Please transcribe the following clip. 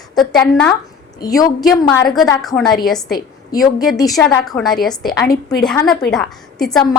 तर त्यांना योग्य मार्ग दाखवणारी असते, योग्य दिशा दाखवणारी असते आणि पिढ्यानपिढ्या तिचा.